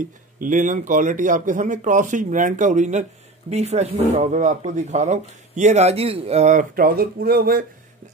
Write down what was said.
Linen quality आपके सामने। Cross brand का original B fresh में ट्राउजर आपको दिखा रहा हूँ। ये राजी ट्राउजर पूरे हुए।